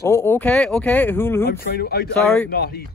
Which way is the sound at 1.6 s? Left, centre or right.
Left.